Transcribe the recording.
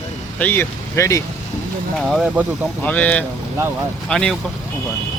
થઈ ગયું રેડી. ના, હવે બધું કમ્પ્લીટ. હવે લાવ, હા. આની ઉપર.